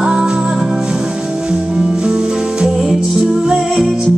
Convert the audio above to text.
On and on, age to age.